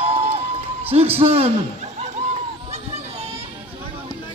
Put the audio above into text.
6-1.